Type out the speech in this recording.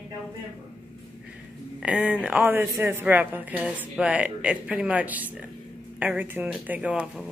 And all this is replicas, but it's pretty much everything that they go off of.